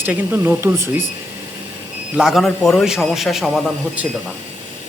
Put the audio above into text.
কিন্তু নতুন সুইচ লাগানোর পরেই সমস্যার সমাধান হচ্ছিল না।